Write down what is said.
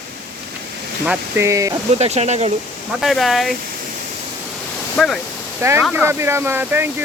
ಮತ್ತೆ ಅದ್ಭುತ ಕ್ಷಣಗಳು. Bye bye. Bye bye. Thank you Abhirama, thank you.